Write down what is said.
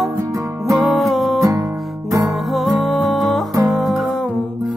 Wow.